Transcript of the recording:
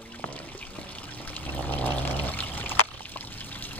(no speech)